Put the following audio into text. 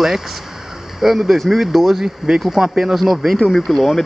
Flex, ano 2012, veículo com apenas 91 mil km.